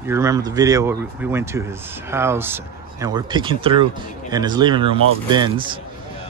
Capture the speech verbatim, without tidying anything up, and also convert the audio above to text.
You remember the video where we went to his house and we're picking through in his living room all the bins.